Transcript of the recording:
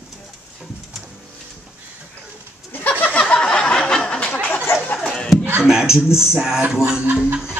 Imagine the sad one.